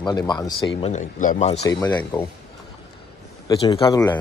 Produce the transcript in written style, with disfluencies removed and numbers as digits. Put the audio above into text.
蚊，你14,000蚊人，24,000蚊人工，你仲要加多兩。